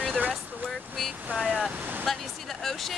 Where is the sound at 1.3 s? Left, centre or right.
Right.